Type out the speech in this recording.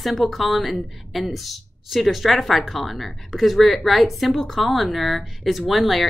Simple column and pseudostratified columnar, because, right, simple columnar is one layer